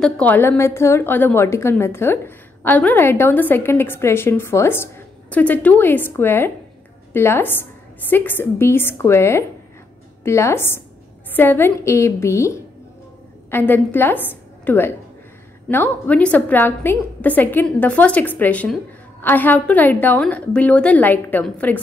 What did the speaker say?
The column method or the vertical method. I'm going to write down the second expression first. So it's a 2a square plus 6b square plus 7ab and then plus 12. Now when you're subtracting the first expression, I have to write down below the like term. For